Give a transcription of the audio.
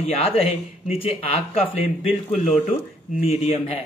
याद रहे नीचे आग का फ्लेम बिल्कुल लो टू मीडियम है।